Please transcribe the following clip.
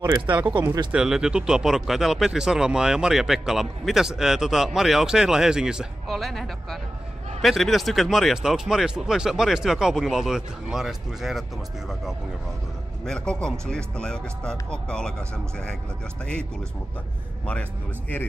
Morjes, täällä kokoomusristeillä löytyy tuttua porukkaa. Täällä on Petri Sarvamaa ja Maria Pekkala. Mitäs, Maria, onko ehdolla Helsingissä? Olen ehdokkaana. Petri, mitäs tykkäät Mariasta? Tuleeko Mariasta hyvä kaupunginvaltuutettu? Mariasta tulisi ehdottomasti hyvä kaupunginvaltuutettu. Meillä kokoomuksen listalla ei oikeastaan olekaan ollenkaan semmoisia henkilöitä, joista ei tulisi, mutta Mariasta tulisi.